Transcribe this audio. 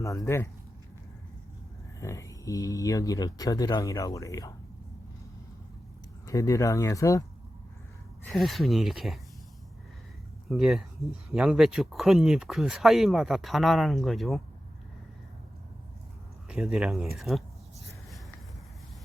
난데 이 여기를 겨드랑이라고 그래요. 겨드랑이에서 새순이 이렇게 이게 양배추 컷잎 그 사이마다 다 나나는 거죠. 겨드랑이에서.